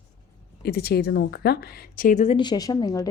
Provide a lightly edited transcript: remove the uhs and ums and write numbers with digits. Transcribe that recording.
ഇത് ചെയ്ത് നോക്കുക. ചെയ്തതിന് ശേഷം നിങ്ങളുടെ